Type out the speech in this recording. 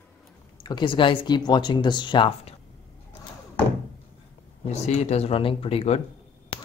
Okay, so guys, keep watching this shaft. You see it is running pretty good.